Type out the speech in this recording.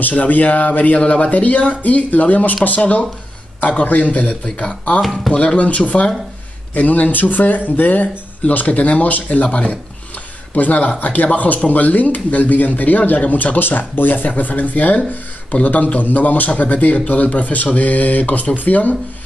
Se le había averiado la batería y lo habíamos pasado a corriente eléctrica, a poderlo enchufar en un enchufe de los que tenemos en la pared. Pues nada, aquí abajo os pongo el link del vídeo anterior, ya que mucha cosa voy a hacer referencia a él, por lo tanto no vamos a repetir todo el proceso de construcción.